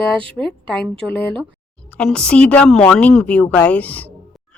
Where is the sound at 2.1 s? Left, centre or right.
Centre.